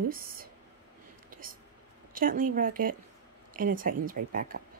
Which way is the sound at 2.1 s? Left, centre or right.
Right.